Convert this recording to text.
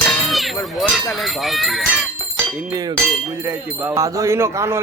મને બોલતા નહીં ભાવતું યાર. હિન્દી ગુજરાતી ભાવ. આ જો એનો કાનો.